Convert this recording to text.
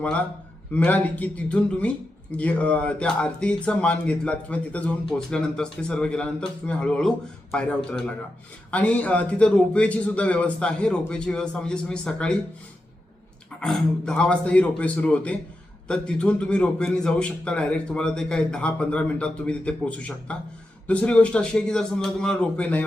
तुम्हाला मिळाली की तिथून तुम्ही त्या आरतीचा मान घेतलात किंवा तिथं जाऊन पोहोचल्यानंतर, ते सर्व केल्यानंतर तुम्ही हळूहळू पायऱ्या उतरायला लागा. आणि तिथं रोपवेची सुद्धा व्यवस्था आहे. रोपवेची व्यवस्था म्हणजे तुम्ही सकाळी 10 वाजता ही रोपवे सुरू होते, तर तिथून तुम्ही रोपवेनी जाऊ शकता डायरेक्ट. तुम्हाला ते काय 10-15 मिनिटात तुम्ही तिथे पोहोचू शकता. दुसरी गोष्ट अशी आहे की जर समजा तुम्हाला रोपवे नाही.